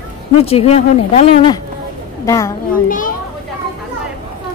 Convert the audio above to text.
Nó chỉ huy hôm nay đã lên nè. Đà.